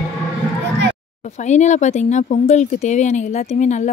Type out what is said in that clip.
இப்போ ஃபைனலாக பார்த்தீங்கன்னா பொங்கலுக்கு தேவையான எல்லாத்தையுமே நல்லா.